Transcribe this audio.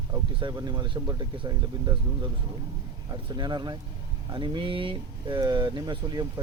आवटी साहेबांनी मला 100% सांगितलं, बिंदास घेऊन जाऊ शकतो, अडचण येणार नाही. आणि मी निमॅसोल M5.